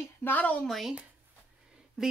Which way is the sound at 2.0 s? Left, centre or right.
Centre.